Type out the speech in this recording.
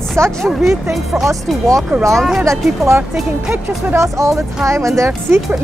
Such a weird thing for us to walk around here, that people are taking pictures with us all the time and they're secretly